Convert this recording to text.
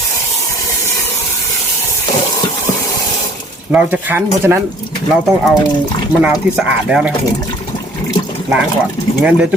เราจะคั้นเพราะฉะนั้นเราต้องเอามะนาวที่สะอาดแล้วนะครับผม ล้างก่อนงั้นเดี๋ยวจะ